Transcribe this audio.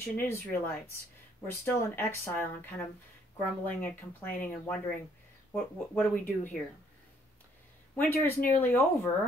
Israelites were still in exile and kind of grumbling and complaining and wondering, what do we do here? Winter is nearly over.